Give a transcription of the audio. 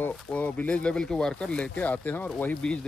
वो village level के worker लेके आते हैं और वही बीज।